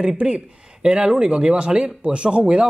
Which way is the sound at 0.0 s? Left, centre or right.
Right.